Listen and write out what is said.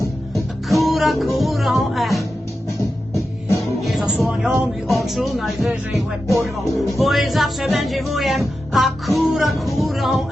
A kura kurą, eh. Nie zasłonią mi oczu, najwyżej łeb urwą. Wuj zawsze będzie wujem, a kura kurą.